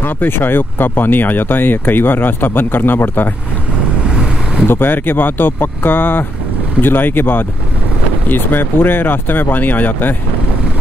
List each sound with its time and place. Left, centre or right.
0.0 s speech: left
4.6 s speech: left